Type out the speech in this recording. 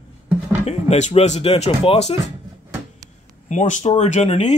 Okay, nice residential faucet. More storage underneath.